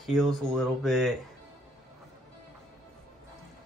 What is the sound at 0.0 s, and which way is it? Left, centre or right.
Speech, centre.